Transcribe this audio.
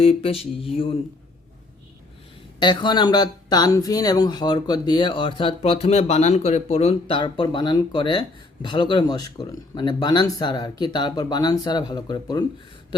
দুই পেশ ইউন। এখন আমরা তানভিন এবং হরকত দিয়ে, অর্থাৎ প্রথমে বানান করে পড়ুন, তারপর বানান করে ভালো করে মশ করুন, মানে বানান সারা আর কি, তারপর বানান সারা ভালো করে পড়ুন। তো।